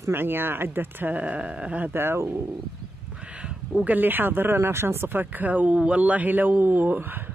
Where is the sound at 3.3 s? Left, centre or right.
Centre.